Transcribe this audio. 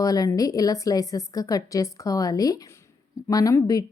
ఇలా స్లైసెస్గా కట్ చేసుకోవాలి. మనం.